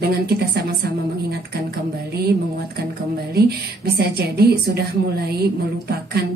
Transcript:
Dengan kita sama-sama mengingatkan kembali, menguatkan kembali, bisa jadi sudah mulai melupakan.